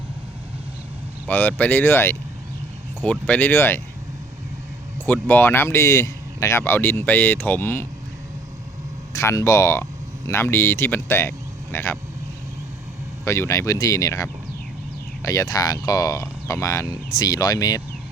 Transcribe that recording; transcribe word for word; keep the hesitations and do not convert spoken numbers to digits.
เปิดไปเรื่อยๆ ขุดไปเรื่อยๆ ขุดบ่อน้ำดีนะครับ เอาดินไปถม คันบ่อน้ำดีที่มันแตกนะครับ ก็อยู่ในพื้นที่นี่นะครับ ระยะทางก็ประมาณ สี่ร้อย เมตร